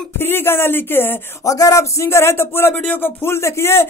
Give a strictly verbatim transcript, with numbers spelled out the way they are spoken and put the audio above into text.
Free गाना लिखे हैं। अगर आप सिंगर हैं तो पूरा वीडियो को फुल देखिए।